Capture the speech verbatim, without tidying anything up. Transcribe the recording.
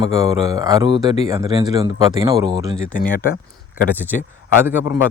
நமக்கு ஒரு அறுபது அடி அந்த ரேஞ்சில் வந்து பார்த்திங்கன்னா ஒரு ஒரு இன்ச்சு தண்ணியாட்டம் கிடச்சிச்சு. அதுக்கப்புறம்.